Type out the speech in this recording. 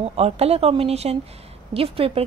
और colour combination gift paper.